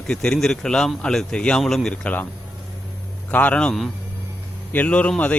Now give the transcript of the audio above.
தெரிந்திருக்கலாம் அல்லது தெரியாமலும் இருக்கலாம். காரணம், எல்லோரும் அதை